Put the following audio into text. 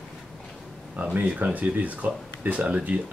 May you come and see, this is called this allergy.